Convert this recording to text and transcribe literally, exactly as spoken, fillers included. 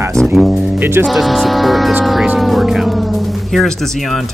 It just doesn't support this crazy core count. Here's the Xeon.